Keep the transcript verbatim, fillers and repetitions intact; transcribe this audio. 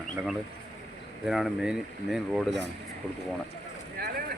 കൊണ്ട് ഇതിനാണ് main main road. ഇതാണ് സ്കൂൾക്ക് പോണത്.